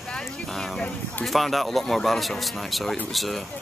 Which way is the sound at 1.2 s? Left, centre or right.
Centre.